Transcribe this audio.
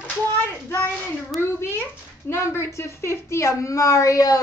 Quad Diamond Ruby, number 250 of Mario